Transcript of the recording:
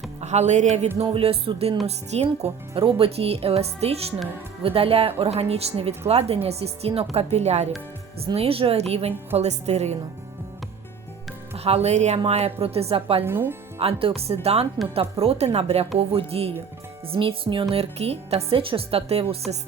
Галерія відновлює судинну стінку, робить її еластичною, видаляє органічне відкладення зі стінок капілярів, знижує рівень холестерину. Галерія має протизапальну, антиоксидантну та протинабрякову дію, зміцнює нирки та сечостатеву систему.